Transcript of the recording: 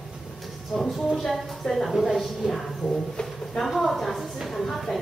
从出生生长都在西雅图。然后贾斯斯坦他本。